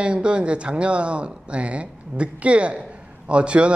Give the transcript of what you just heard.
도 이제 작년에 늦게 지원을.